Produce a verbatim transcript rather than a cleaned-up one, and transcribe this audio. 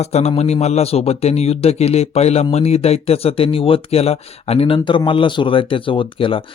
असताना मणिमल्लासोबत त्यांनी युद्ध केले. पहिला मणी दैत्याचा त्यांनी वध केला आणि नंतर मल्लासूर दैत्याचा वध केला.